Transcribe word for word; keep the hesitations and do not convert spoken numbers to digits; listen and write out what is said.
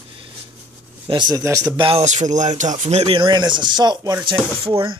That's the, that's the ballast for the light up top from it being ran as a saltwater tank before.